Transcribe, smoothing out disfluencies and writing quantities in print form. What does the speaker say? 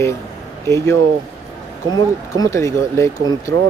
Ellos, ¿cómo te digo? Le controlan.